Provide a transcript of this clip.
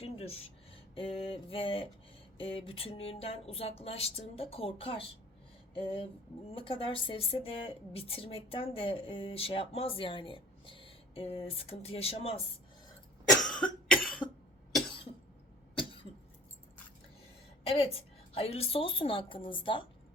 Düşkündür ve bütünlüğünden uzaklaştığında korkar. Ne kadar sevse de bitirmekten de şey yapmaz yani. Sıkıntı yaşamaz. Evet, hayırlısı olsun hakkınızda.